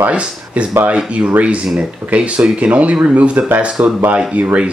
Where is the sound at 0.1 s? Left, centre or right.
Right.